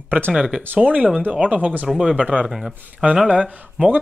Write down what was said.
பிரச்சனை இருக்குது. சோனியில் வந்து ஆட்டோ ஃபோக்கஸ் ரொம்பவே பெட்டராக இருக்குங்க. அதனால் முகத்தை